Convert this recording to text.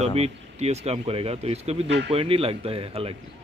अभी टीएस काम करेगा तो इसको भी 2 पॉइंट ही लगता है हालांकि।